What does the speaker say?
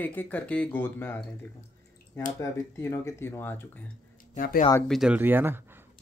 एक एक करके गोद में आ रहे हैं। देखो यहाँ पे अभी तीनों के तीनों आ चुके हैं। यहाँ पे आग भी जल रही है ना।